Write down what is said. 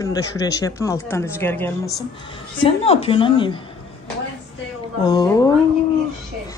Şunu da şuraya şey yaptım, alttan rüzgar gelmesin. Sen ne yapıyorsun annem? Oo.